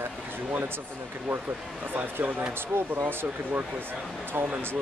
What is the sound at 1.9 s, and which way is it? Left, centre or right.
Speech, right.